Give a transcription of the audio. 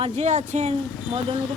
মাঝে আছেন মদন।